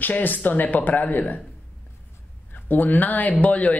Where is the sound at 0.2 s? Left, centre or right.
Left.